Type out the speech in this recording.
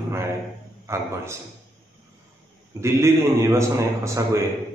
আগবাঢ়িছিল। দিল্লীৰ এই নিৰ্বাচনে সঁচাকৈয়ে।